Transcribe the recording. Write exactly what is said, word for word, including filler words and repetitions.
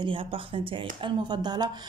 عليها بارفان تاعي المفضلة.